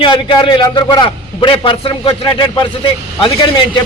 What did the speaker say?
అధికారులు వీళ్ళందరూ కూడా ఇప్పుడే పరిశ్రమకు వచ్చినటువంటి పరిస్థితి. అందుకని మేము.